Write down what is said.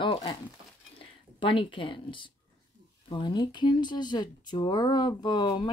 Bunnykins. Bunnykins is adorable. Oh my